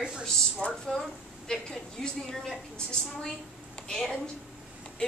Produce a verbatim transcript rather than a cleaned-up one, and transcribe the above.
First smartphone that could use the internet consistently, and it